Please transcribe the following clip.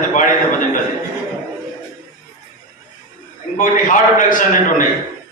Body దెబ్బతింటుంది. ఇంకొకటి hard drugs అనేవి ఉన్నాయి.